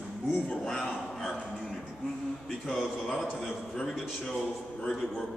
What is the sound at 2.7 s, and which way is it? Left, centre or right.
A man's voice, centre.